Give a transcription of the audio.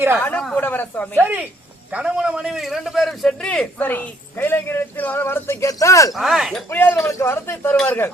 நானும் கூட வர சுவாமி. சரி, கணவன் மனைவி இரண்டு பேரும் சென்று சரி கைலாங்கிரிடத்தில் வரத்தை கேட்டால் எப்படியாவது நம்மளுக்கு வரத்தை தருவார்கள்.